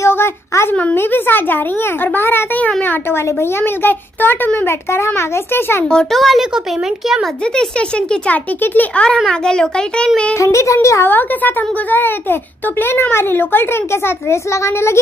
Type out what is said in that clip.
हो गए। आज मम्मी भी साथ जा रही हैं। और बाहर आते ही हमें ऑटो वाले भैया मिल गए, तो ऑटो में बैठकर हम आ गए स्टेशन। ऑटो वाले को पेमेंट किया, मस्जिद स्टेशन की 4 टिकट ली और हम आ गए लोकल ट्रेन में। ठंडी ठंडी हवाओं के साथ हम गुजर रहे थे तो प्लेन हमारी लोकल ट्रेन के साथ रेस लगाने लगी।